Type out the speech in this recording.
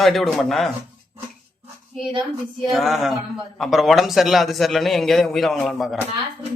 வெட்டி கொடுக்க மாட்டேனா? நீதான் பிஸியா. அப்புறம் உடம்பு சரியில்லை, அது சரியில்லைன்னு எங்கேயாவது உயிரை வாங்கலாம்னு பாக்குறேன்.